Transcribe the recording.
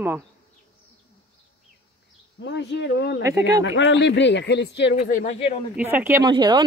Ó. Manjerona. Esse aqui é o quê? Agora eu lembrei, aquele cheiroso aí, manjerona. Isso aqui é manjerona?